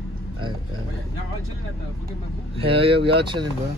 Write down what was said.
All right, yeah. Y'all all chilling at the fucking bamboo? Hell yeah, we all chilling, bro.